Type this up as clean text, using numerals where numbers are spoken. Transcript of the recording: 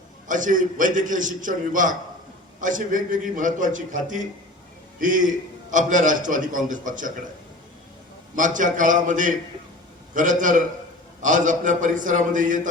अशी वैद्यकीय शिक्षण विभाग, अशी वेगवेगळी महत्वाची खाती ही आपल्या राष्ट्रवादी काँग्रेस पक्षाकडे आहे. मागच्या काळामध्ये खरं तर आज आपल्या परिसरामध्ये येत.